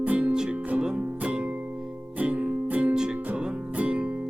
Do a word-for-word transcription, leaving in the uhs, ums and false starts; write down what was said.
İn, çık, kalın, in. İn, in, çık, kalın, in.